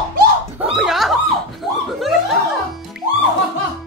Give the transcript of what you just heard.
야!